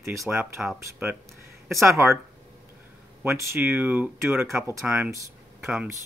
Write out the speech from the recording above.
these laptops, but it's not hard. Once you do it a couple times, it comes